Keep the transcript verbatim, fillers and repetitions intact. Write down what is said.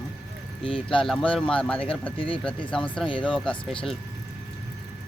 ఈ ఇట్లా లంబోదరు మా మా దగ్గర ప్రతిదీ ప్రతి సంవత్సరం ఏదో ఒక స్పెషల్.